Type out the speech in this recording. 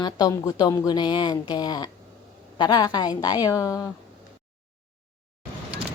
Tomgo-tomgo na yan. Kaya tara, kain tayo!